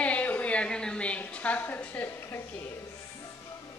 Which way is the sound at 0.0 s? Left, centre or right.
Left.